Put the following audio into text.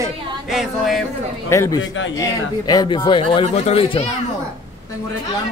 Eso es. Elvis. Elvis fue, o el otro bicho. Tengo un reclamo.